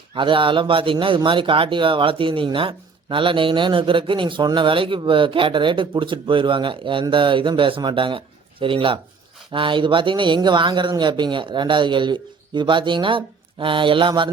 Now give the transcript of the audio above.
அதெல்லாம் பார்த்தீங்கன்னா இது மாதிரி காட்டி வளர்த்திருந்தீங்கன்னா நல்லா நெகு நெகுன்னு இருக்கிறதுக்கு நீங்கள் சொன்ன விலைக்கு இப்போ கேட்ட ரேட்டுக்கு பிடிச்சிட்டு போயிடுவாங்க. எந்த இதுவும் பேச மாட்டாங்க. சரிங்களா? இது பார்த்தீங்கன்னா எங்கே வாங்குறதுன்னு கேட்பீங்க, ரெண்டாவது கேள்வி. இது பார்த்தீங்கன்னா எல்லா மருந்து.